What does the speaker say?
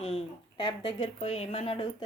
Tap దగ్గరికి పోయి ఏమని అడుగుతుంది?